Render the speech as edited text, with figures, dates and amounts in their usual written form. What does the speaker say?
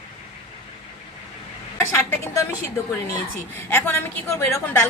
শাকটা কিন্তু আমি সিদ্ধ করে নিয়েছি। এখন আমি কি করবো, এরকম ডাল।